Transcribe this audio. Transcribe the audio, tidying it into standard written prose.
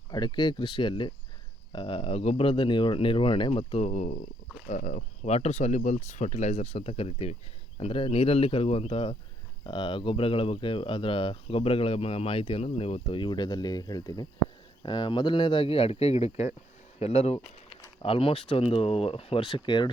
ಅಡಿಕೆ ಕೃಷಿಯಲ್ಲಿ ಗೊಬ್ಬರದ ನಿರ್ವಹಣೆ ಮತ್ತು ವಾಟರ್ ಸಾಲ್ಯುಬಲ್ಸ್ ಫರ್ಟಿಲೈಸರ್ಸ್ ಅಂತ ಕರಿತೀವಿ. ಅಂದರೆ ನೀರಲ್ಲಿ ಕರಗುವಂಥ ಗೊಬ್ಬರಗಳ ಬಗ್ಗೆ, ಅದರ ಗೊಬ್ಬರಗಳ ಮಾಹಿತಿಯನ್ನು ಇವತ್ತು ಈ ವಿಡಿಯೋದಲ್ಲಿ ಹೇಳ್ತೀನಿ. ಮೊದಲನೇದಾಗಿ ಅಡಿಕೆ ಗಿಡಕ್ಕೆ ಎಲ್ಲರೂ ಆಲ್ಮೋಸ್ಟ್ ಒಂದು ವರ್ಷಕ್ಕೆ ಎರಡು.